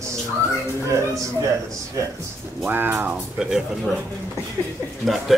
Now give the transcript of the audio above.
Yes, yes, yes. Wow. The effing row. Not the